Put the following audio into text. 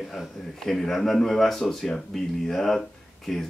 Generar una nueva sociabilidad que es